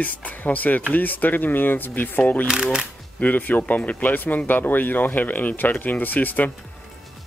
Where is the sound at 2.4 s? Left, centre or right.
Centre.